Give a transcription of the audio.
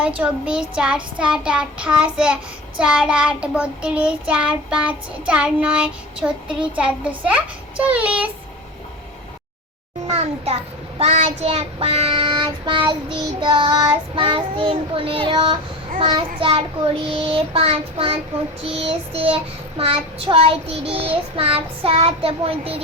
24, 4 7 28, 4 8 32, 4 5 4 9 36, 4 10 40। নামতা 5 1 5, 5 2 10, 5 3 15, 5 4 20, 5 5 25, 5 6 30, 5 7 35।